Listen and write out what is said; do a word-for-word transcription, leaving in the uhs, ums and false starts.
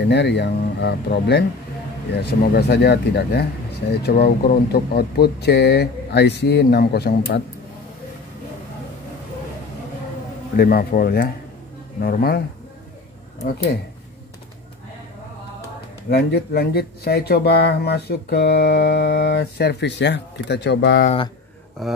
Yang uh, problem ya, semoga saja tidak ya. Saya coba ukur untuk output C I C enam nol empat lima volt ya, normal. Oke, lanjut lanjut saya coba masuk ke servis ya. Kita coba.